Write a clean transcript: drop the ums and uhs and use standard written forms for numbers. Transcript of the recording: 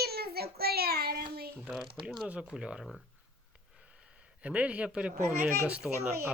З окулярами. Да, коліно з окулярами. Енергія переповнює Гастона,